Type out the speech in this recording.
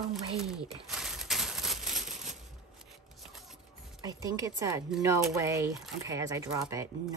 Oh, wait. I think it's a no way. Okay, as I drop it, no.